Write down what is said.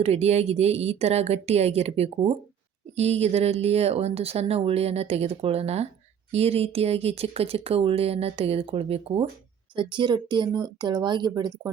ರೆಡಿಯಾಗಿದೆ. ಈ ಥರ ಗಟ್ಟಿಯಾಗಿರಬೇಕು. ಈಗ ಇದರಲ್ಲಿಯ ಒಂದು ಸಣ್ಣ ಉಳ್ಳೆಯನ್ನು ತೆಗೆದುಕೊಳ್ಳೋಣ. ಈ ರೀತಿಯಾಗಿ ಚಿಕ್ಕ ಚಿಕ್ಕ ಉಳ್ಳೆಯನ್ನು ತೆಗೆದುಕೊಳ್ಬೇಕು. ಸಜ್ಜಿ ರೊಟ್ಟಿಯನ್ನು ತೆಳುವಾಗಿ ಬಡಿದುಕೊಂಡು.